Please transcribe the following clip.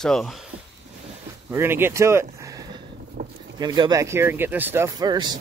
So we're gonna get to it. Gonna go back here and get this stuff first.